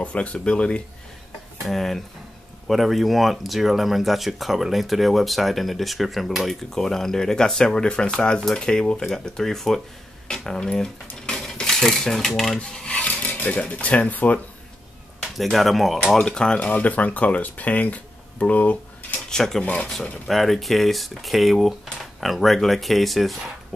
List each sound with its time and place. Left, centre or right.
0.0 s speech: left
1.7 s speech: centre
12.5 s filing: centre
15.3 s speech: centre
16.2 s speech: centre
16.6 s speech: left
19.2 s speech: centre